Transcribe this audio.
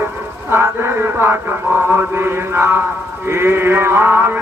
কাঁদে পাক মদিনা। ইমাম।